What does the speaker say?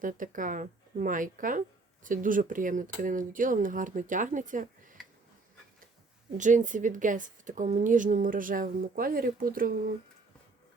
Така майка. Це дуже приємна тканина до тіла, вона гарно тягнеться. Джинси від Guess в такому ніжному рожевому кольорі пудровому.